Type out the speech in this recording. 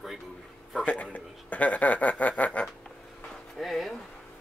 Great movie. First one, anyways. And.